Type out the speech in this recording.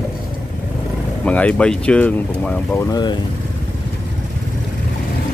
មួយថ្ងៃ3ជើងពុកម៉ែបងប្អូនអើយ។